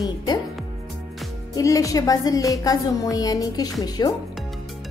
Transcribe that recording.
मीठ, इल्लेशे भाजिल्ले काजू मोई आनी किशमिश्यो.